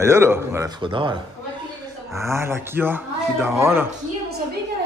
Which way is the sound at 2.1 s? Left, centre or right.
Centre.